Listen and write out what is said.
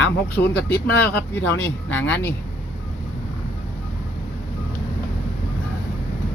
360ก็ติดมาแล้วครับอยู่แถวนี้หน้างานนี่